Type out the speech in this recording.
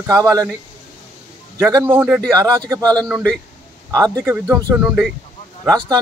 కావాలని, జగన్మోహన్ రెడ్డి అరాచక పాలన నుండి, ఆర్థిక విధ్వంసం నుండి రాష్ట్రాన్ని.